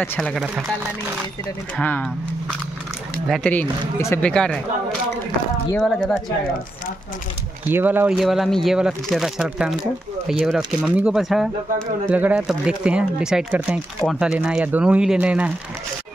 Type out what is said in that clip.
अच्छा लग रहा था। हाँ बेहतरीन, ये सब बेकार है। ये वाला ज़्यादा अच्छा है, ये वाला और ये वाला में ये वाला सबसे ज़्यादा अच्छा लगता है हमको। और ये वाला उसकी मम्मी को पसंद लग रहा है। तब देखते हैं, डिसाइड करते हैं कौन सा लेना है या दोनों ही ले लेना है।